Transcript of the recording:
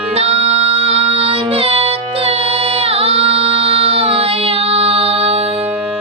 Nanak آیا۔